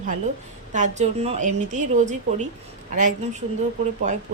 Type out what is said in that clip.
ভালো, তার জন্য এমনিতেই রোজই করি। আর একদম সুন্দর করে।